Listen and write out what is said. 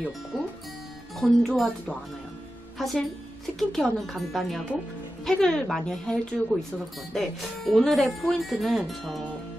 없고 건조하지도 않아요. 사실 스킨케어는 간단히 하고 팩을 많이 해주고 있어서 그런데 오늘의 포인트는 저